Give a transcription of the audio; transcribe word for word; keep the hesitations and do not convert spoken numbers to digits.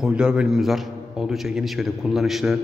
Koridor bölümümüz var. Oldukça geniş ve de kullanışlı.